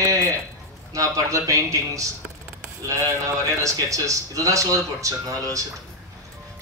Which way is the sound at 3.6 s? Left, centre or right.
Right.